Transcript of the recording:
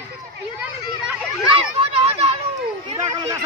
Udah, kalau nggak.